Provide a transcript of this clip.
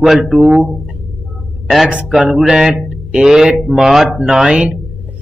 Equal to x congruent 8 mod 9।